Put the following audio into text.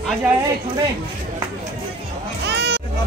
आ जाए थोड़े।